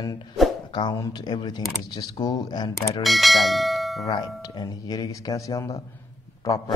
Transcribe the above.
Count, everything is just cool, and battery style, right? And here you guys can see on the top.